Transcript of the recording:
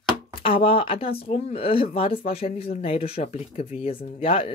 Aber andersrum war das wahrscheinlich so ein neidischer Blick gewesen. Ja,